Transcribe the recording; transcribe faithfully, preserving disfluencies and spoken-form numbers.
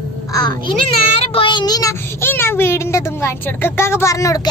ആ ഇനി നേരെ പോയി ഇനി ഞാൻ ഇനി ഞാൻ വീടിന്റെ ഇതും കാണിച്ചു കൊടുക്കാം. ഇക്കാക്ക പറഞ്ഞു കൊടുക്ക.